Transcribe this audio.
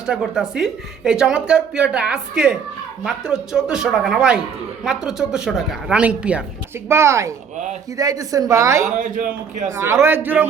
চেষ্টা করতেছি। এই চমৎকার পেয়ারটা আজকে মাত্র 1400 টাকা না ভাই? মাত্র 1400 টাকা, রানিং পেয়ার। ঠিক ভাই, কি যাইতেছেন ভাই? আরো এক জোড়া মুখী আছে। আরো এক জোড়া।